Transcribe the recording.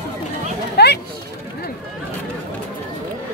Hey!